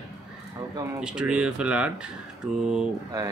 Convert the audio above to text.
Studio flat to.